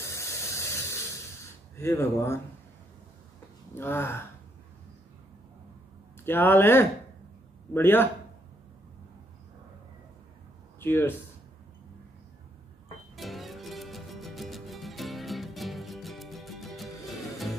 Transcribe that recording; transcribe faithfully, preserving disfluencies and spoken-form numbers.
हे भगवान, आह, क्या हाल है? बढ़िया, चीयर्स।